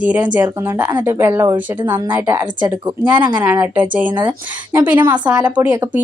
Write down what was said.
ജീരകം ചേർക്കുന്നുണ്ട്. എന്നിട്ട് വെള്ളം ഒഴിച്ചിട്ട് നന്നായിട്ട് അരച്ചെടുക്കും. ഞാൻ അങ്ങനെയാണ് കേട്ടോ ചെയ്യുന്നത്. ഞാൻ പിന്നെ മസാലപ്പൊടിയൊക്കെ.